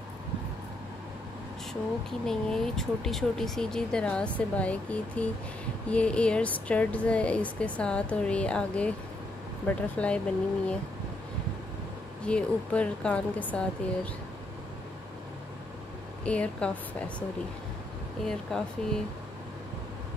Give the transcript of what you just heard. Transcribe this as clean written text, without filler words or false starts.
शौक ही नहीं है। ये छोटी छोटी सी जी दराज से बाय की थी। ये एयर स्टड्स है इसके साथ और ये आगे बटरफ्लाई बनी हुई है। ये ऊपर कान के साथ एयर कफ है, सॉरी एयर कफ ये।